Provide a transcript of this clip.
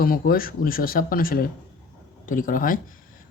মুখোশ 1956 সালে তৈরি করা হয়।